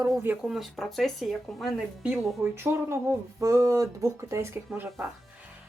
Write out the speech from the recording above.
В якомусь процесі, як у мене, білого і чорного в двох китайських мужиках.